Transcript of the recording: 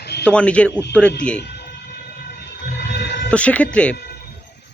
তোমার নিজের উত্তরের দিয়েই। তো সেক্ষেত্রে।